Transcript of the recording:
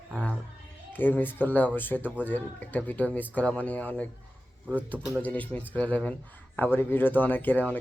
আর কেউ মিস করলে অবশ্যই তো বোঝেন, একটা ভিডিও মিস করা মানে অনেক গুরুত্বপূর্ণ জিনিস মিস করে নেবেন। আবার এই ভিডিওতে অনেকের অনেক।